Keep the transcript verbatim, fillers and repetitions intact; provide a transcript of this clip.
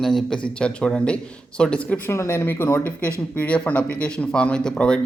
అని చెప్పేసి ఇచ్చారు చూడండి. సో డిస్క్రిప్షన్లో నేను మీకు notification P D F and application form అయితే ప్రొవైడ్.